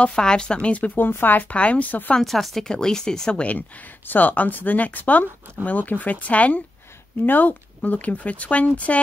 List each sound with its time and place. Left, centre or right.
0.1 s speech: centre
0.7 s speech: left
1.2 s speech: left
1.5 s speech: left
2.2 s speech: centre
2.7 s speech: centre
3.3 s speech: left